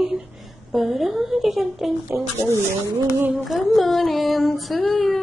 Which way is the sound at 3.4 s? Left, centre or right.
Centre.